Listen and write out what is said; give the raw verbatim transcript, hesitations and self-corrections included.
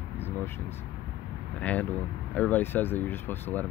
these emotions and handle them. Everybody says that you're just supposed to let them.